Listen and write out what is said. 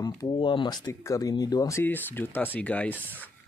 Lampu sama stiker ini doang sih sejuta sih guys.